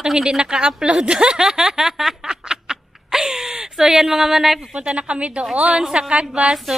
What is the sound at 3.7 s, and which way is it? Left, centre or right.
Speech, centre.